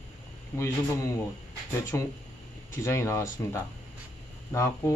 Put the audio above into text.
뭐 이 정도면 뭐 대충 기장이 나왔습니다. 나왔고.